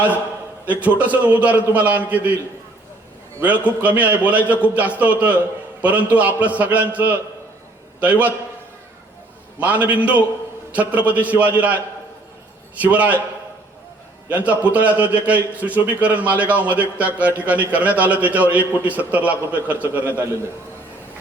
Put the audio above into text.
आज एक छोटंसं उदाहरण तुम्हाला आणखी देईल. वेळ खूप कमी आहे, बोलायचं खूप जास्त होतं, परंतु आपलं सगळ्यांचं दैवत मानबिंदू छत्रपती शिवाजीराय शिवराय यांचा पुतळ्याचं जे काही सुशोभीकरण मालेगावमध्ये त्या ठिकाणी करण्यात आलं, त्याच्यावर 1 कोटी 70 लाख रुपये खर्च करण्यात आलेले आहे.